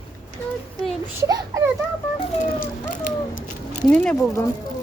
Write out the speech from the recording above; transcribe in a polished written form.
Bir şey. Arada bak. Yine ne buldun?